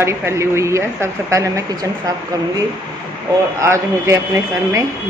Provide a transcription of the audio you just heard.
फैली हुई है। सबसे पहले मैं किचन साफ करूँगी और आज मुझे अपने सर में।